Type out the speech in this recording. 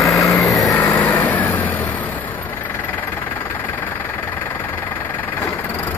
(no speech)